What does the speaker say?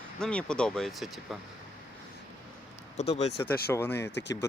Ну, мені подобається, типа. Подобається те, що вони такі.